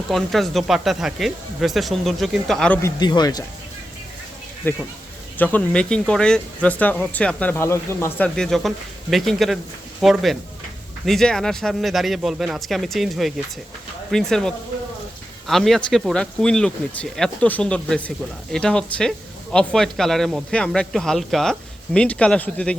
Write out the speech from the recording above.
Contrast dupatta থাকে, ড্রেসের সৌন্দর্য কিন্তু আরও বৃদ্ধি হয়ে যায়। দেখুন, যখন মেকিং করে ড্রেসটা হচ্ছে আপনার ভালো একজন মাস্টার দিয়ে যখন মেকিং করে পরবেন, নিজে আনার সামনে দাঁড়িয়ে বলবেন আজকে আমি চেঞ্জ হয়ে গেছে প্রিন্সের মতো। আমি আজকে পুরা কুইন লুক নিচ্ছি, এত সুন্দর ড্রেস এগুলা। এটা হচ্ছে অফ হোয়াইট কালারের মধ্যে, আমরা একটু হালকা মিন্ট কালার সুতিতে।